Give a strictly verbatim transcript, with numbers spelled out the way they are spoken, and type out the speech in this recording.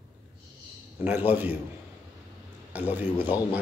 And I love you. I love you with all my